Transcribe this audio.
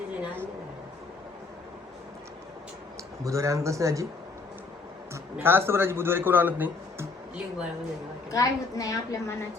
बुधवारी आणतच नाही आजी. काय असतं बरं आजी, बुधवारी कोण आणत नाही? काय होत नाही आपल्या मनाची.